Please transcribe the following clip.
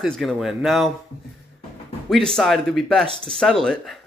Is going to win. Now, we decided it would be best to settle it.